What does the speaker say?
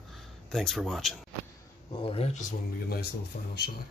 Thanks for watching. Alright, just wanted to get a nice little final shot.